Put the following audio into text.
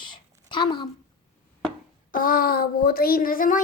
Tamam. Aa, bu odayı ne zaman